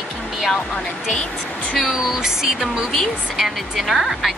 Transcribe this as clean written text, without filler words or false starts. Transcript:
Taking me out on a date to see the movies and a dinner. I